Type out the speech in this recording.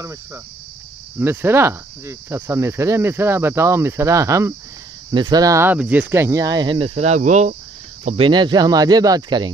मिश्रा। मिश्रा जी। तो सब मिश्रे मिश्रा बताओ, मिश्रा हम, मिश्रा आप, जिसके यहाँ आए हैं मिश्रा वो, और विनय से हम आगे बात करेंगे।